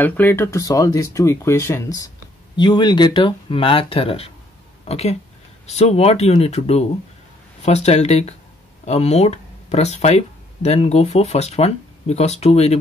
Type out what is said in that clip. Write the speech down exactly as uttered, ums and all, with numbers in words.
Calculator to solve these two equations, you will get a math error. Okay, so what you need to do, first I'll take a mode, press five, then go for first one because two variables.